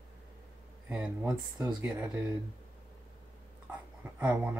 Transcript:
And once those get edited, I want